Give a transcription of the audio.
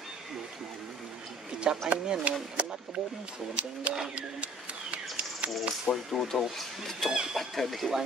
គេចាប់អញមានអញបាត់កាបូបនោះស្រួលទាំងដែរកាបូប អូពុយទូទៅចូលបាត់ទៅ។ ជួអញ។